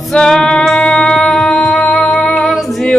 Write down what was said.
Sa.